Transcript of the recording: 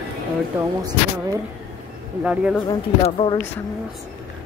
Ahorita vamos a ir a ver el área de los ventiladores, amigos.